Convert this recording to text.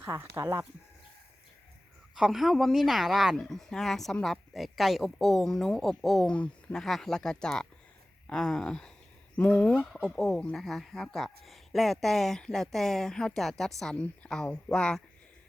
ค่ะก็รับ ของเฮาบ่มีหน้าร้านนะคะสำหรับไก่อบโอ่งหนูอบโอ่งนะคะ แล้วก็จะ หมูอบโอ่งนะคะเฮาก็แล้วแต่เฮาจะจัดสรรเอาว่า